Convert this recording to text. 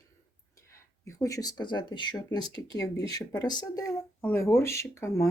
І хочу сказати, що наскільки я більше пересадила, але горщика має.